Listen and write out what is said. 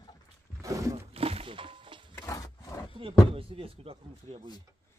Trebuie, să vezi că dacă nu trebuie.